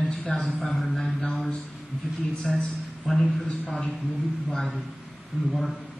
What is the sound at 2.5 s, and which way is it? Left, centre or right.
A man's voice, centre.